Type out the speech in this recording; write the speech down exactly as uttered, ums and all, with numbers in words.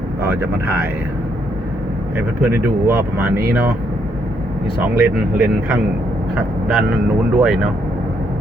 ก็จะมาถ่าย ให้เพื่อนๆได้ดูว่าประมาณนี้เนาะ มีสองเลนเลนข้างข้างด้านนู้นด้วยเนาะ